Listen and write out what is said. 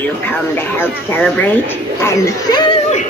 You come to help celebrate and sing.